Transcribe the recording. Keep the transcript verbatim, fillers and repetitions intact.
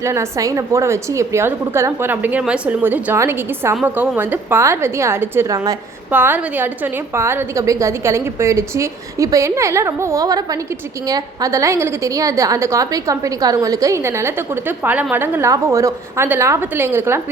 நான் சைனை போட வச்சு எப்படியாவது கொடுக்க தான் போகிறேன் அப்படிங்கிற மாதிரி சொல்லும்போது ஜானகிக்கு செம்ம கோவம் வந்து பார்வதியை அடிச்சிடுறாங்க. பார்வதி அடித்தோடனே பார்வதிக்கு அப்படியே கதி கலங்கி போயிடுச்சு. இப்போ என்ன எல்லாம் ரொம்ப ஓவராக பண்ணிக்கிட்டு இருக்கீங்க, அதெல்லாம் எங்களுக்கு தெரியாது. அந்த கார்ப்பரேட் கம்பெனிக்காரங்களுக்கு இந்த நிலத்தை கொடுத்து பல மடங்கு லாபம் வரும், அந்த லாபத்தில் எங்களுக்கெல்லாம்.